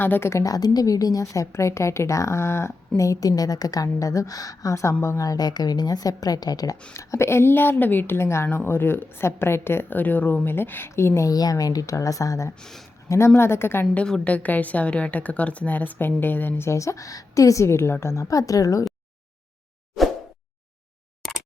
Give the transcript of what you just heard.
അതൊക്കെ കണ്ട് അതിന്റെ വീഡിയോ ഞാൻ സെപ്പറേറ്റ് ആയിട്ട് ഇടാം. ആ നെയ്ത്തിന്റേതൊക്കെ കണ്ടതും ആ സംഭവങ്ങളുടെയൊക്കെ വീഡിയോ ഞാൻ സെപ്പറേറ്റ് ആയിട്ടിടാം. അപ്പോൾ എല്ലാവരുടെ വീട്ടിലും കാണും ഒരു സെപ്പറേറ്റ് ഒരു റൂമിൽ ഈ നെയ്യാൻ വേണ്ടിയിട്ടുള്ള സാധനം. അങ്ങനെ നമ്മളതൊക്കെ കണ്ട് ഫുഡൊക്കെ കഴിച്ച് അവരുമായിട്ടൊക്കെ കുറച്ച് നേരം സ്പെൻഡ് ചെയ്തതിന് ശേഷം തിരിച്ച് വീട്ടിലോട്ട് വന്നു. അപ്പോൾ അത്രയേ ഉള്ളൂ.